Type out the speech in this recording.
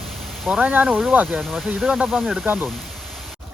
കുറേ ഞാൻ ഒഴിവാക്കിയായിരുന്നു, പക്ഷേ ഇത് കണ്ടപ്പോൾ അങ്ങ് എടുക്കാൻ തോന്നി.